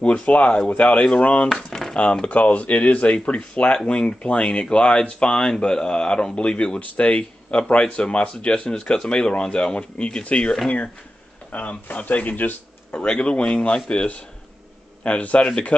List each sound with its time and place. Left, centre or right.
0.0 s speech: left
1.5 s a sound: centre
2.2 s speech: left
11.5 s speech: left
12.9 s speech: left